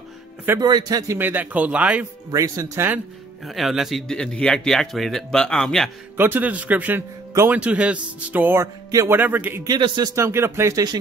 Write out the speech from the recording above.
February 10th, he made that code live, Reyson 10, unless he deactivated it. But yeah, go to the description, go into his store, get whatever, get a system, get a PlayStation,